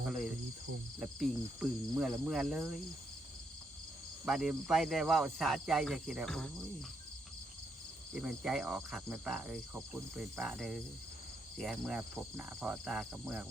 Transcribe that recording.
ก็เลย ละปิงปึงเมือละเมือเลย บาดนี้ไปได้เว้าสะใจจังซี่แหละ โอ้ย สิแม่นใจออกคักแม่ป้าเอ้ย ขอบคุณแม่ป้าเด้อ ที่ให้เมือพบหน้าพ้อตากับเมือ